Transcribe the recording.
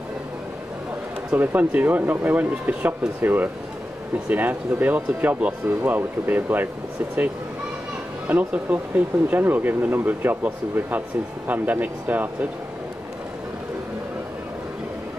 So there'll be plenty, it won't just be shoppers who are missing out, there'll be a lot of job losses as well, which will be a blow for the city. And also for a lot of people in general, given the number of job losses we've had since the pandemic started.